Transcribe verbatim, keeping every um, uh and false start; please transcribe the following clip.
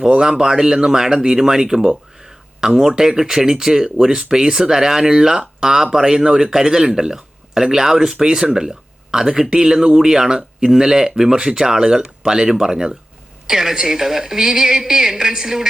പോകാൻ പാടില്ലെന്ന് മാഡം തീരുമാനിക്കുമ്പോൾ അങ്ങോട്ടേക്ക് ക്ഷണിച്ച് ഒരു സ്പേസ് തരാനുള്ള ആ പറയുന്ന ഒരു കരുതലുണ്ടല്ലോ, അല്ലെങ്കിൽ ആ ഒരു സ്പേസ് ഉണ്ടല്ലോ, അത് കിട്ടിയില്ലെന്ന് കൂടിയാണ് ഇന്നലെ വിമർശിച്ച ആളുകൾ പലരും പറഞ്ഞത്. ചെയ്തത്. V V I P എൻട്രൻസിലൂടെ.